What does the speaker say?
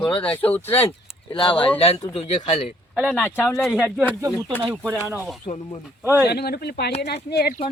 થોડો નશો ઉતરે ને એટલે આ વાલ્યાને તું જોજે ખાલી. એટલે નાચા લે, હેડજો હેડજો, હું તો નહીં ઉપર આવવાનો હવે. સોનું મનું. ઓય. સોનું મનું પેલી પાડીઓ નાખ ને હેડ.